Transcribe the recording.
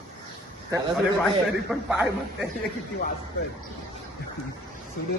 अरे बाय, तरी पण पाय बघ त्याचे किती वाजतंय.